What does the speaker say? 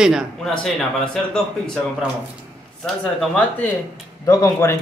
Una cena, para hacer dos pizzas compramos. Salsa de tomate, 2,40.